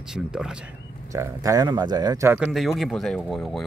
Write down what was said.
가치는 떨어져요. 자, 다이아는 맞아요. 자, 근데 여기 보세요. 요거.